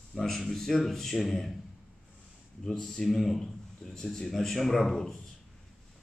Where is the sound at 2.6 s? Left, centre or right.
Centre.